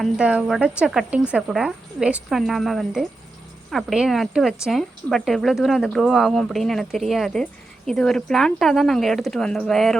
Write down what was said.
அந்த உடச்ச கட்டிங்ஸை கூட வேஸ்ட் பண்ணாமல் வந்து அப்படியே நட்டு வச்சேன். பட் எவ்வளோ தூரம் அது க்ரோ ஆகும் அப்படின்னு எனக்கு தெரியாது. இது ஒரு பிளான்ட்டாக தான் நாங்கள் எடுத்துகிட்டு வந்தோம். வேறு.